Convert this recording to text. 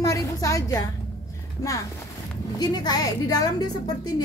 5.000 saja. Nah, begini Kak, di dalam dia seperti ini.